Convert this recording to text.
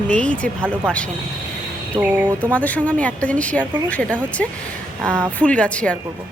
নেই যে ভালোবাসে না। তো তোমাদের সঙ্গে আমি একটা জিনিস শেয়ার করব, সেটা হচ্ছে ফুল গাছ শেয়ার করব।